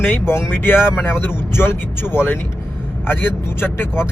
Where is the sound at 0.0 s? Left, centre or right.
Left.